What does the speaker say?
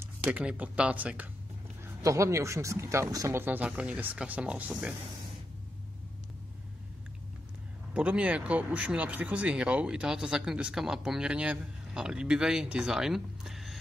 Pěkný podtácek. To hlavně ovšem skýtá už samotná základní deska sama o sobě. Podobně jako už měla předchozí Hero, i tato základní deska má poměrně líbivý design.